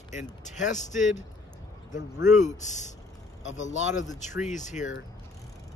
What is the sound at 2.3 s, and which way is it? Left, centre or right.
Speech, left.